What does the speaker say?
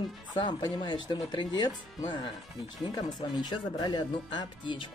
Сам понимает, что ему трындец. На, отличненько, мы с вами еще забрали одну аптечку.